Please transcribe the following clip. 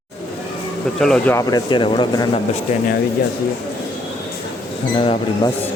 તો ચલો, જો આપણે અત્યારે વડોદરાના બસ સ્ટેન્ડે આવી ગયા છીએ અને હવે આપણી બસ.